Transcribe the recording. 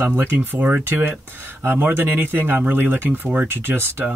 I'm looking forward to it. More than anything, I'm really looking forward to just